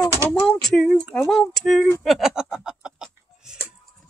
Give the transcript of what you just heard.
I want to. I want to.